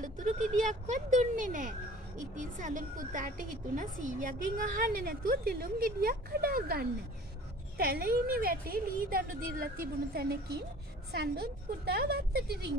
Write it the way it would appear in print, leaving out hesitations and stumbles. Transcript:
පළතුරු ගෙඩියක්වත් දුන්නේ නෑ. ඉතින් සඳුන් පුතාට හිතුණා සීයාගෙන් අහන්නේ නැතුව දෙලුම් ගෙඩියක් කඩා ගන්න. පැලයිනි වැටේ ලී දඬු දිරලා තිබුණු තැනකින් සඳුන් පුතා වත්තට.